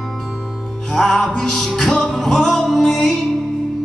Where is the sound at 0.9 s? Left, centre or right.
Centre.